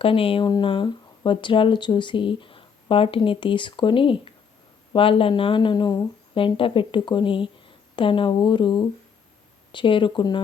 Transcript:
పక్కనే ఉన్న వజ్రాలు చూసి వాటిని తీసుకొని వాళ్ళ నాన్నను వెంట పెట్టుకొని తన ఊరు చేరుకున్నాడు.